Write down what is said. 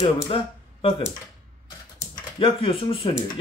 Ocağımızda bakın yakıyorsunuz, sönüyor.